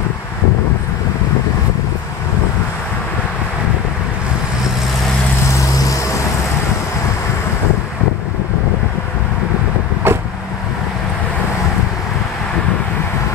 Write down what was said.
(no speech)